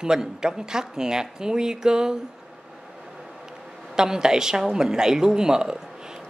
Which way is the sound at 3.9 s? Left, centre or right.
Centre.